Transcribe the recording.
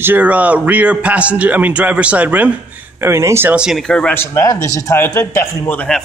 Your rear passenger, I mean driver's side rim. Very nice. I don't see any curb rash on that. There's your tire tread, definitely more than half.